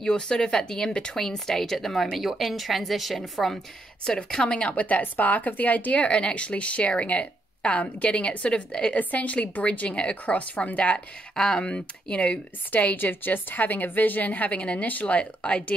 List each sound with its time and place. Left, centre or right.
0.0 s a woman's voice: centre
4.3 s speech: centre
12.7 s a woman's voice: left